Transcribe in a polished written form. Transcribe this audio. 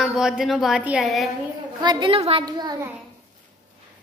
बहुत दिनों बाद ही आया है। बहुत दिनों बाद आया है।